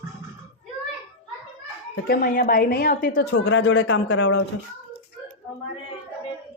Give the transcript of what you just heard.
તો કેમ અહીંયા બાઈ નહીં આવતી તો છોકરા જોડે કામ કરાવડાવો છો? અમારે.